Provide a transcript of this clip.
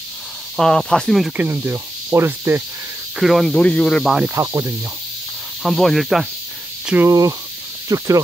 봤으면 좋겠는데요. 어렸을 때 그런 놀이기구를 많이 봤거든요. 한번 일단 쭉쭉 들어가.